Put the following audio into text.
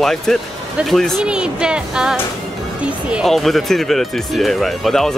Liked it? With a teeny bit of DCA. Oh, with a teeny bit of DCA, right. But that was